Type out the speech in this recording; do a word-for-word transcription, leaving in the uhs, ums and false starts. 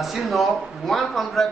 As you know, one hundred.